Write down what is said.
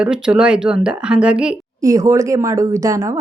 ಚಲೋ ಆಯ್ತು ಅಂದ. ಹಾಗಾಗಿ ಈ ಹೋಳಿಗೆ ಮಾಡುವ ವಿಧಾನ.